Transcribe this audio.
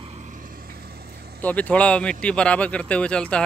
तो अभी थोड़ा मिट्टी बराबर करते हुए चलता है।